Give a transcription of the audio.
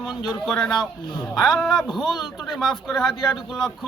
মঞ্জুর করে নাও। আয় আল্লাহ, ভুল ত্রুটি মাফ করে হাদিয়াটুকু লক্ষ্য।